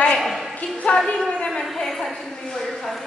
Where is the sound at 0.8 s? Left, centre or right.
Centre.